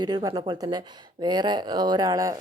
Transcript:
വീഡിയോയിൽ പറഞ്ഞ പോലെ തന്നെ വേറെ ഒരാളെ.